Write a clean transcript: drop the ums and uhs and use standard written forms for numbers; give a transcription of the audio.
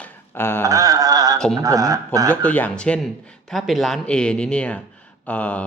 ผมยกตัวอย่างเช่น ถ้าเป็นร้าน A นี้เนี่ย